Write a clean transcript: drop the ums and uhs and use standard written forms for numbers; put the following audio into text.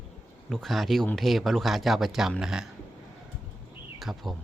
ลูกค้าที่กรุงเทพลูกค้าเจ้าประจำนะฮะ ครับผม